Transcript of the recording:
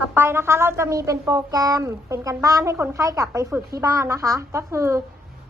ต่อไปนะคะเราจะมีเป็นโปรแกรมเป็นการบ้านให้คนไข้กลับไปฝึกที่บ้านนะคะ ก็คือ